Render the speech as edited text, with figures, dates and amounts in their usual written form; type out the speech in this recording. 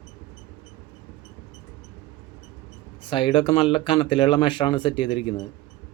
സൈഡൊക്കെ നല്ല കനത്തിലുള്ള മെഷാണ് സെറ്റ് ചെയ്തിരിക്കുന്നത്.